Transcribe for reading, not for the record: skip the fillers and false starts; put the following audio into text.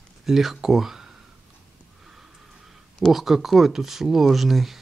Легко. Ох, какой тут сложный.